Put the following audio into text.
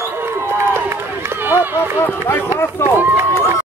Up, up, up. Nice hustle.